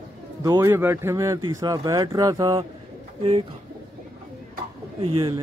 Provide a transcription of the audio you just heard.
दो ये बैठे हुए हैं, तीसरा बैठ रहा था, एक ये ले।